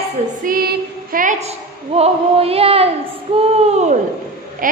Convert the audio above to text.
S C H O O L, school.